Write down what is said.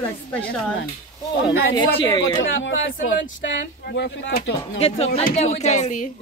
Special. Oh, pass lunchtime. More fi cut up now. Get up and then we Kylie.